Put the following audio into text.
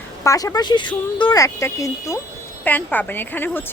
পাশাপাশি সুন্দর একটা কিন্তু প্যান্ট পাবেন। এখানে হচ্ছে।